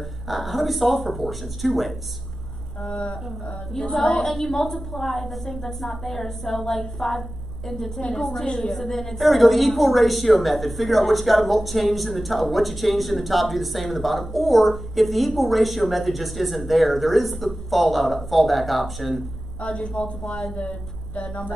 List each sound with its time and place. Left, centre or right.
0.3 s a woman's voice: centre
2.8 s a woman's voice: left
3.7 s a woman's voice: centre
8.0 s a woman's voice: centre
19.6 s a woman's voice: left